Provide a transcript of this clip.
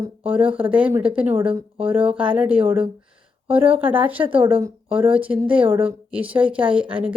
ഓരോ ഹൃദയമിടിപ്പിനോടും ഓരോ കാലടിയോടും ഓരോ കടാക്ഷത്തോടും ഓരോ ചിന്തയോടും ഈശോയ്ക്കായി.